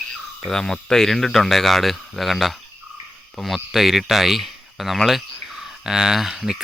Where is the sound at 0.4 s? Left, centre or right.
Centre.